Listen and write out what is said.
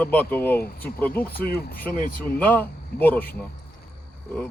Перерабатував цю продукцію, пшеницю на борошно.